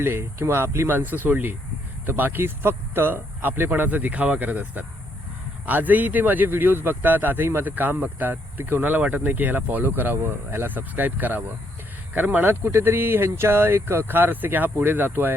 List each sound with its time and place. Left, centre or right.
0.0 s a man's voice: right